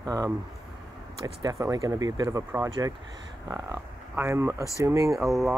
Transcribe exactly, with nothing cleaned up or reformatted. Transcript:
Um, it's definitely gonna be a bit of a project. Uh, I'm assuming a lot.